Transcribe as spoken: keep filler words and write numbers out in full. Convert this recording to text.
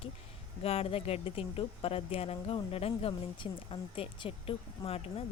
గాడిద గడ్డి తింటూ పరధ్యానంగా ఉండడం గమనించింది. అంతే, చెట్టు మాటున.